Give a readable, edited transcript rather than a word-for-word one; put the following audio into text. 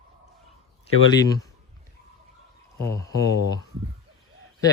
เกวลิน โอ้โห